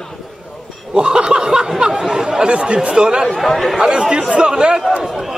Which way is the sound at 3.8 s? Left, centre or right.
Centre.